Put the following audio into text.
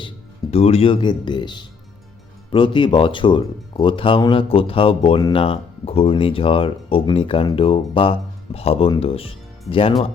দুর্যোগের দেশ। প্রতি বছর কোথাও না কোথাও বন্যা, ঘূর্ণিঝড়, অগ্নিকাণ্ড বা ভবনধস যেন।